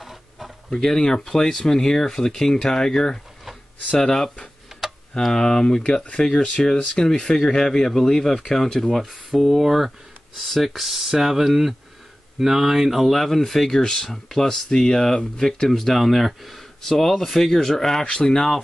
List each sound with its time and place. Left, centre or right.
0.0 s a sound: centre
0.7 s speech: centre
9.0 s speech: centre
13.0 s speech: centre
13.8 s speech: centre